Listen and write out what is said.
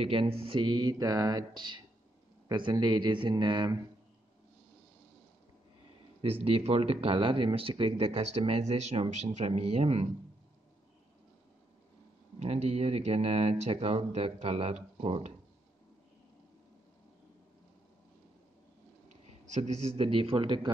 You can see that presently it is in this default color. You must click the customization option from here, and here you can check out the color code. So this is the default